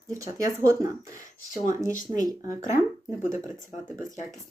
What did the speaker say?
Дівчат, я згодна, що нічний крем не буде працювати без якісного.